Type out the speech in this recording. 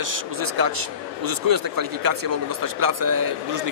Uzyskując te kwalifikacje, mogą dostać pracę w różnych